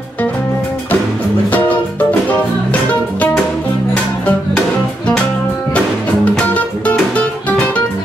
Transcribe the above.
(no speech)